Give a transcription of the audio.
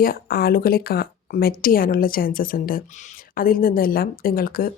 ആളുകളെ മെറ്റ് ചെയ്യാനുള്ള ചാൻസസ് ഉണ്ട്. അതിൽ നിന്നെല്ലാം നിങ്ങൾക്ക്.